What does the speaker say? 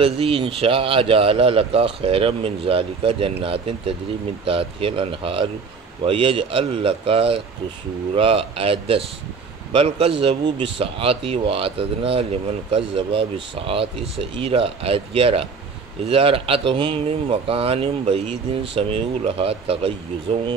इन शाअ जअला लका खैरम मिन ज़ालिका जन्नातिन तजरी मिन तहतिहल अनहार व यजअल लका कुसूरा। आयत 10। बल कज़्ज़बू बिस्साअति व अअतदना लिमन कज़्ज़बा बिस्साअति सईरा। आयत 11। इज़ा रअतहुम मिन मकानिन बईदिन समिऊ लहा तग़य्युज़न।